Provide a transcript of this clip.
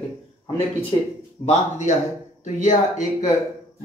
हमने पीछे बांध दिया है। तो यह एक।